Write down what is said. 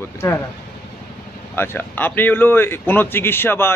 হ্যাঁ। আচ্ছা, আপনি হলো কোনো চিকিৎসা বা